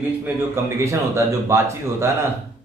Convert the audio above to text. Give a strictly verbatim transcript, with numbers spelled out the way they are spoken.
बीच में जो कम्युनिकेशन होता है, जो बातचीत होता है ना।